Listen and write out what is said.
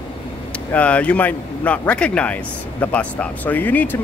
You might not recognize the bus stop. So you need to